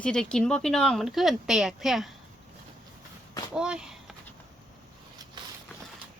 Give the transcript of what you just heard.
สิได้กินบ่พี่น้องมันคืออันแตกแท้ โอ้ย